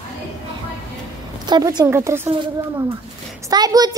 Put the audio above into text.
Stai puțin, că trebuie să mă duc la mama. Stai puțin!